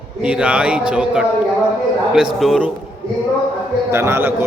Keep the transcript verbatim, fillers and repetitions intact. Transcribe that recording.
ఈ రాయి చౌకట్ plus door Dhanala.